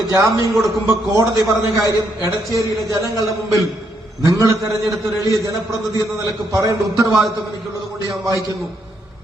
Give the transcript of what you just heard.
ജാമ്യം കൊടുക്കുമ്പോ കോടതി പറഞ്ഞ കാര്യം എടച്ചേരിയിലെ ജനങ്ങളുടെ മുമ്പിൽ നിങ്ങൾ തെരഞ്ഞെടുത്ത ഒരു എളിയ ജനപ്രതിനിധി എന്ന നിലക്ക് പറയേണ്ട ഉത്തരവാദിത്വം എനിക്കുള്ളത് കൊണ്ട് ഞാൻ വായിക്കുന്നു.